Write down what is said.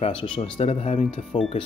Faster. So instead of having to focus